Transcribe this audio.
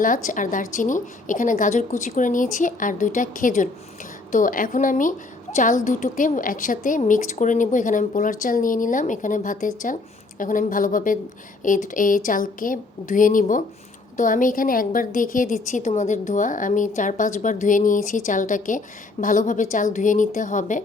এলাচ আর দারচিনি, এখানে গাজর কুচি করে নিয়েছি আর দুইটা খেজুর। তো এখন আমি চাল দুটোকে একসাথে মিক্সড করে নেব। এখানে আমি পোলার চাল নিয়ে নিলাম, এখানে ভাতের চাল। এখন আমি ভালোভাবে এই চালকে ধুয়ে নিব। তো আমি এখানে একবার দেখিয়ে দিচ্ছি তোমাদের ধোয়া। আমি 4-5 বার ধুয়ে নিয়েছি চালটাকে। ভালোভাবে চাল ধুয়ে নিতে হবে।